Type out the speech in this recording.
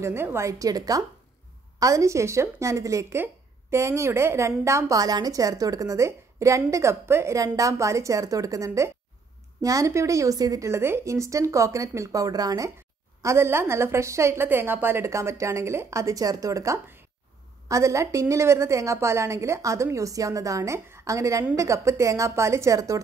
ഒന്ന് വഴറ്റിയെടുക്കാം. അതിനുശേഷം ഞാനിതിലേക്ക് തേങ്ങയുടെ രണ്ടാം പാലാണ് ചേർത്ത് കൊടുക്കുന്നത്. 2 കപ്പ് രണ്ടാം പാല് ചേർത്ത് കൊടുക്കുന്നുണ്ട്. ഞാനിപ്പോൾ ഇവിടെ യൂസ് ചെയ്തിട്ടുള്ളത് instant coconut milk പൗഡറാണ്. അതല്ല നല്ല ഫ്രഷ് ആയിട്ടുള്ള തേങ്ങാപ്പാൽ എടുക്കാൻ പറ്റുകയാണെങ്കിൽ അത് ചേർത്ത് കൊടുക്കാം. അതല്ല ടിന്നിൽ വരുന്ന തേങ്ങാപ്പാലാണെങ്കിൽ അതും യൂസ് ചെയ്യാവുന്നതാണ്. അങ്ങനെ 2 കപ്പ് തേങ്ങാപ്പാൽ ചേർത്ത്.